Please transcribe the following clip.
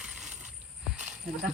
Ganda.